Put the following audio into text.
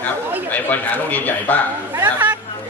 ครับไปบริหารโรงเรียนใหญ่บ้างนะครับ